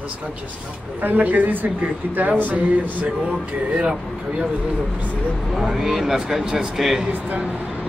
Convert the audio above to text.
Las canchas están Es la que dicen que quitaron. Sí, según que era porque había venido el presidente. Ahí las canchas que Ahí están.